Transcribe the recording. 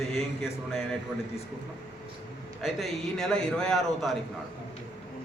ఏం కేసులు ఉన్నాయనేటువంటి తీసుకుంటున్నాం. అయితే ఈ నెల 26వ తారీఖు నాడు.